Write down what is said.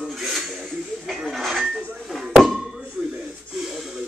Wedding bands, engagement ring models, designer rings, anniversary bands. See all the latest.